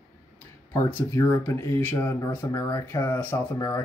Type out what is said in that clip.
Parts of Europe and Asia, North America, South America.